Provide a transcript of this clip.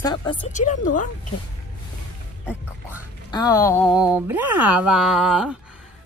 Sta girando anche. Ecco qua. Oh, brava!